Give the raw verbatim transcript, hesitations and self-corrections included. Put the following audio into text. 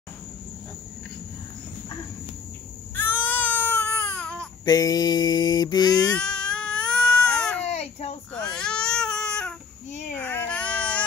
Baby. Hey, tell a story. Yeah.